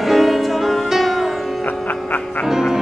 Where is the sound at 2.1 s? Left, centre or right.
Left.